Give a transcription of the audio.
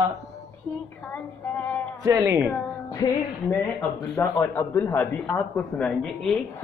ठीक हाल है। चलें फिर मैं अब्दुल्ला और अब्दुल हादी आपको सुनाएंगे एक।